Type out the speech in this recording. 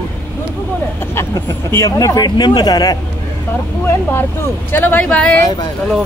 ये अपना pet name बता रहा है। भारतू एंड भारतू। चलो भाई बाय। चलो।